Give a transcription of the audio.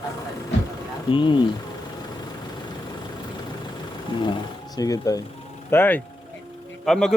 Ah, sige, tay. Tay! Ah, mag